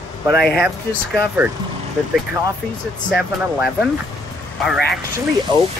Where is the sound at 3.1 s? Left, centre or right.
Centre.